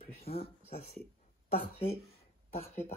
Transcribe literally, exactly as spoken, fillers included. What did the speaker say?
Plus fin, ça c'est parfait, parfait, parfait.